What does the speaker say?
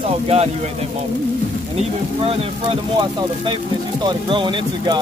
Saw God in you at that moment. And even further and furthermore, I saw the faithfulness you started growing into God.